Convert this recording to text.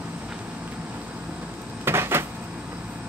(no speech)